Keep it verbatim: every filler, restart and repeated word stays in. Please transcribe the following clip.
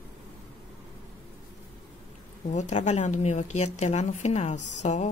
Vou trabalhando o meu aqui até lá no final, só.